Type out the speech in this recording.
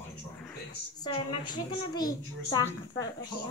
So I'm actually going to be back right here.